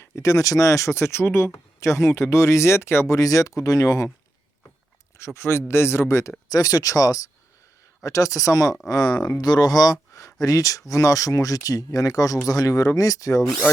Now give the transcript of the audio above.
І ти починаєш оце чудо тягнути до розетки або розетку до нього, щоб щось десь зробити. Це все час. А час — це сама дорога річ в нашому житті. Я не кажу взагалі в виробництві, а